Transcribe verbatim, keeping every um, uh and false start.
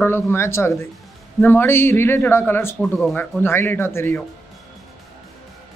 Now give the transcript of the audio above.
ஓரளவுக்கு மேட்ச் ஆகுது. இந்த மாதிரி ரிலேட்டடாக கலர்ஸ் போட்டுக்கோங்க, கொஞ்சம் ஹைலைட்டாக தெரியும்.